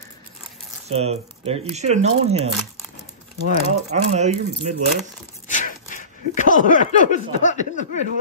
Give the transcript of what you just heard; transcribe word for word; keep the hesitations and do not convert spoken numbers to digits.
So there, you should have known him. Why? Oh, I don't know. You're Midwest. Colorado is not in the Midwest.